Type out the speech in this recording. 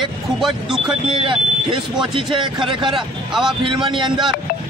એક ખૂબ જ દુઃખદની ઠેસ પહોંચી છે ખરેખર આવા ફિલ્મની અંદર.